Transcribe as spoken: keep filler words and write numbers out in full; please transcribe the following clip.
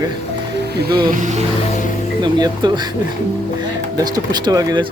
ಇದು ನಮ್ಮ ಎತ್ತು ದಷ್ಟು ಪುಷ್ಟವಾಗಿದೆ.